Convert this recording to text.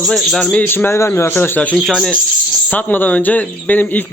Vermeye içim el vermiyor arkadaşlar. Çünkü hani satmadan önce benim ilk